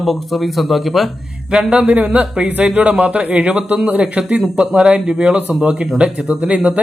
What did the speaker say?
Box office സ്വന്തമാക്കിയപ്പോൾ രണ്ടാം ദിനം ഇന്ന് പ്രീസൈറ്റിലൂടെ മാത്രം 71,34,000 രൂപയോളം സ്വന്തമാക്കിയിട്ടുണ്ട്. ചിത്രത്തിന്റെ ഇന്നത്തെ